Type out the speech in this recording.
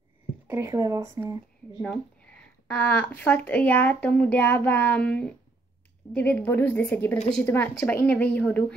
Krychli vlastně. No. A fakt já tomu dávám 9 bodů z 10, protože to má třeba i nevýhodu.